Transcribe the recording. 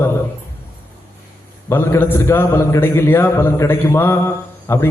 பலன் கிடைச்சிருக்கா, பலன் கிடைக்கலையா, பலன் கிடைக்குமா அப்படி.